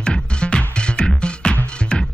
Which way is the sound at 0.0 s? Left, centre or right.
Left.